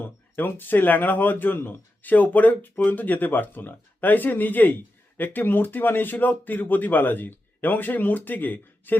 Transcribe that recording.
এবং সে ল্যাংড়া হওয়ার জন্য সে ওপরে পর্যন্ত যেতে পারতো না। তাই সে নিজেই একটি মূর্তি বানিয়েছিল তিরুপতি বালাজির এবং সেই মূর্তিকে সে